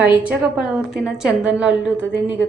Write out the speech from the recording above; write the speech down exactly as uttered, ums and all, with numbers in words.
आईच्या कपाळावरती ना चंदन लावलेलं होतं, ते निघत.